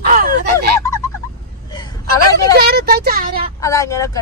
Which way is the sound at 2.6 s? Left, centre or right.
Right.